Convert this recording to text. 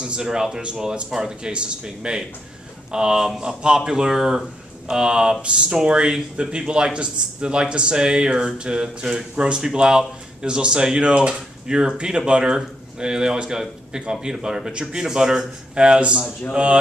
That are out there as well. That's part of the case that's being made. A popular story that people like to say, or to gross people out, is they'll say, you know, your peanut butter, they always got to pick on peanut butter, but your peanut butter has